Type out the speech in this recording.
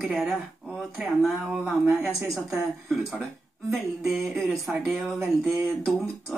Konkurrere og trene og være med. Jeg syns at det Urettferdig. Veldig urettferdig og veldig dumt.